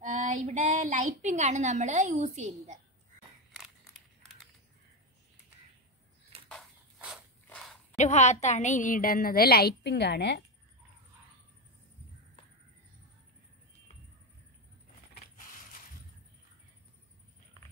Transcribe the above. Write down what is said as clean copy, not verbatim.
ഇവിടെ light pink ആണ് നമ്മൾ യൂസ് ചെയ്യുന്നത്. ഒരു ഭാഗത്താണ് ഇനി ഇടുന്നത്, ലൈറ്റ് പിങ്ക് ആണ്.